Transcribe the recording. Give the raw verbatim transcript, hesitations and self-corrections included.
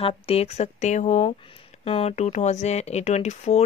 आप देख सकते हो two thousand twenty four.